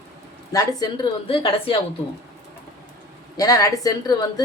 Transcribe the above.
நடு சென்ட்ரு வந்து கடைசியாக ஊற்றுவோம். ஏன்னா நடு சென்ட்ரு வந்து.